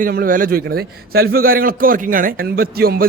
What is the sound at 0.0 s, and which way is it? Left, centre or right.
A man's voice, right.